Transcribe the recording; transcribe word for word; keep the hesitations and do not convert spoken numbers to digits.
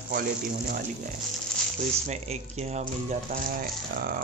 Quality होने वाली है। तो इसमें एक यह मिल जाता है।